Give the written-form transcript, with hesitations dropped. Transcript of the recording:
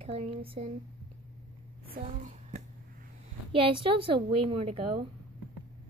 Coloring this in. So, yeah, I still have some way more to go.